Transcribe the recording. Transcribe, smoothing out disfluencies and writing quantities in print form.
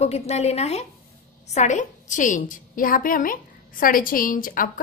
को कितना लेना है, 6.5 इंच। यहाँ पे हमें 6.5 इंच आपका।